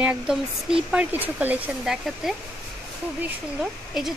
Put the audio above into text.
একদম স্লিপার কিছু কালেকশন দেখাতে, খুবই সুন্দর। এই যে।